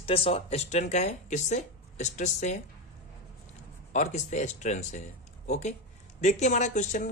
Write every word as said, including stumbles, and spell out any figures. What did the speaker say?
Stress और strain का है, किससे? स्ट्रेस से है और किससे? स्ट्रेन से है। ओके, देखते हैं हमारा क्वेश्चन।